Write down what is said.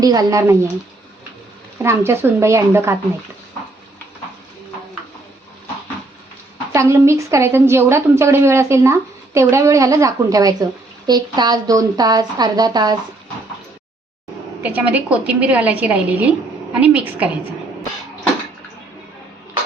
घालणार नाही आहे, कारण आमच्या सुनबाई अंड खात नाहीत. चांगलं मिक्स करायचं आणि जेवढा तुमच्याकडे वेळ असेल ना तेवढा वेळ ह्याला झाकून ठेवायचं. 1 तास, 2 तास, अर्धा तास. त्याच्यामध्ये कोथिंबीर घालायची राहिलेली आणि मिक्स करायचं.